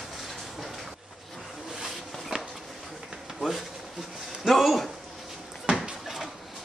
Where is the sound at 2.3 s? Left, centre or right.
Centre.